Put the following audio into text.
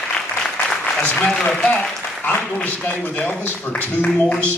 As a matter of fact, I'm going to stay with Elvis for two more